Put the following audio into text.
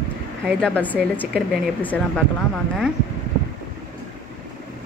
ஹைதராபாத் ஸ்டைலில் சிக்கன் பிரியாணி எப்படி செய்யலாம் பார்க்கலாம் வாங்க.